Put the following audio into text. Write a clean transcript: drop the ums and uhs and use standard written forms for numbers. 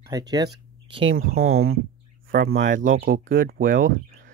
I just came home from my local Goodwill.